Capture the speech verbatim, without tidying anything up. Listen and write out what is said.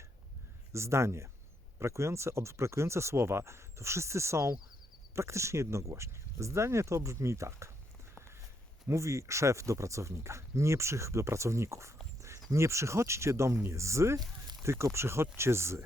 Zdanie. Brakujące, od, brakujące słowa, to wszyscy są praktycznie jednogłośni. Zdanie to brzmi tak. Mówi szef do pracownika, nie przy, do pracowników. Nie przychodźcie do mnie z, tylko przychodźcie z.